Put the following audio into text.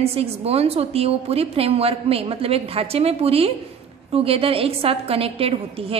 6 bones होती है वो पूरी फ्रेमवर्क में, मतलब एक ढांचे में पूरी टुगेदर एक साथ कनेक्टेड होती है।